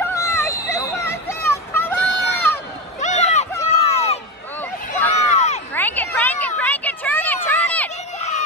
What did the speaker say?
Crank it, crank it, crank it, turn it, turn it!